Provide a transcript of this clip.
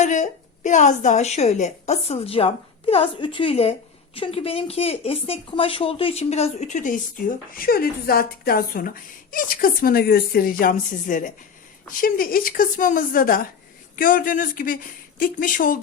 Biraz daha şöyle asılacağım. Biraz ütüyle, çünkü benimki esnek kumaş olduğu için biraz ütü de istiyor. Şöyle düzelttikten sonra iç kısmını göstereceğim sizlere. Şimdi iç kısmımızda da gördüğünüz gibi dikmiş olduğum.